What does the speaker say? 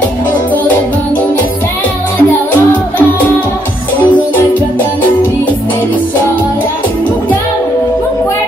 Eu tô levando minha cela galopa. Quando nós brota na pista, ele chora. No carro, no quarto.